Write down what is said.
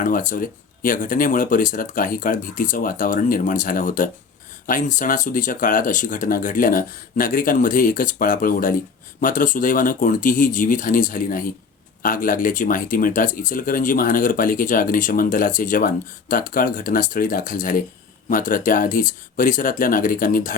वाचवले. या घटनेमुळे परिसरात काही काळ भीतीचं वातावरण निर्माण झालं होतं. ऐन सणासुदीच्या काळात अशी घटना घडल्यानं नागरिकांमध्ये एकच पळापळ उडाली. मात्र सुदैवानं कोणतीही जीवितहानी झाली नाही. आग लागल्याची माहिती मिळताच इचलकरंजी महानगरपालिकेच्या अग्निशमन दलाचे जवान तात्काळ घटनास्थळी दाखल झाले. मात्र त्याआधीच परिसरातल्या नागरिकांनी धाड.